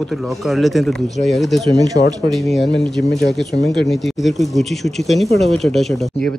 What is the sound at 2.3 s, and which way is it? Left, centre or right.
Speech, centre.